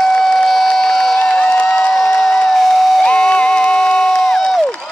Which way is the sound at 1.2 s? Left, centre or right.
Centre.